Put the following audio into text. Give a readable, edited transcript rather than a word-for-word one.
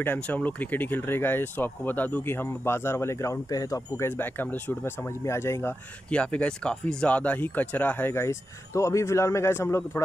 Time से हम लोग क्रिकेट ही खेल रहे गाइस। तो आपको बता दूं कि हम बाज़ार वाले ग्राउंड पे है, तो आपको गाइस बैक कैमरे शूट में समझ में आ जाएगा कि यहाँ पे गाइस काफ़ी ज़्यादा ही कचरा है गाइस। तो अभी फ़िलहाल में गाइस हम लोग थोड़ा।